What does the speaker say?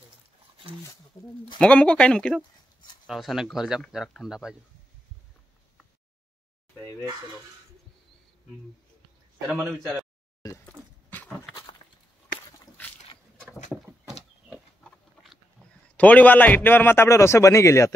મૂકો મૂકો, કઈ નહીં, મૂકી દો. અચાનક ઘર જામ, જરાક ઠંડા પાજુ. ચલો. ત્યારે મને વિચાર થોડી વાર લાગે, એટલી વારમાં તો આપણે રસોઈ બની ગયેલી હતી.